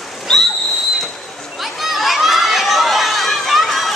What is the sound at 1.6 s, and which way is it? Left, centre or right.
Crowd, centre.